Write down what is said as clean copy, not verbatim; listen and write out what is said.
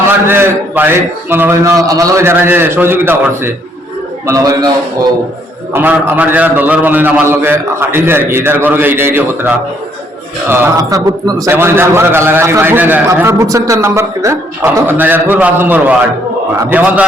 আমার যে বাড়ির মনে করেন আমার লগে যারা যে সহযোগিতা করছে, মনে করেন ও আমার যারা দলের মনে করেন আমার লগে হাঁটিছে আর কি, এটার ঘরে এইটা এইটা কথা। আপনার বুথ যেমন এটার ঘরে গালাগালি, আপনার booth centre number কিটা? নাজাতপুর 5 নম্বর ওয়ার্ড। যেমন তো।